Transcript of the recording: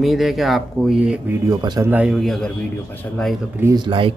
उम्मीद है कि आपको ये वीडियो पसंद आई होगी। अगर वीडियो पसंद आई तो प्लीज़ लाइक।